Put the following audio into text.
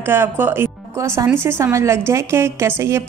आपको आसानी से समझ लग जाए कि कैसे ये।